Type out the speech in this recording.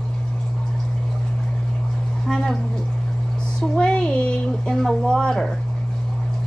Kind of swaying in the water.